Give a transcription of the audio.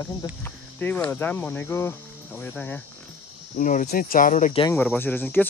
थियो नि त, त्यही भएर जाम भनेको। अब यता यहाँ यिनीहरू चाहिँ चारवटा ग्याङ भएर बसिरहेछन्। के?